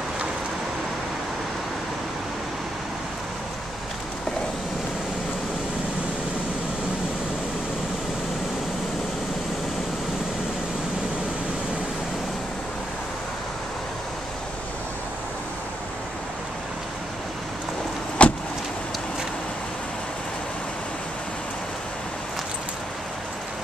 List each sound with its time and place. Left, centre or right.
18.2 s vehicle: left